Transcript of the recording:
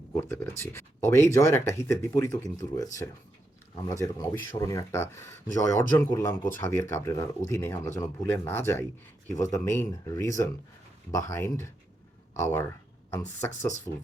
করতে পেরেছি। তবে এই জয়ের একটা হিতের বিপরীতও কিন্তু রয়েছে। আমরা যেরকম অবিস্মরণীয় একটা জয় অর্জন করলাম কোচ হাভিয়ের কাবরেরার অধীনে, আমরা যেন ভুলে না যাই he was the main reason behind our unsuccessful.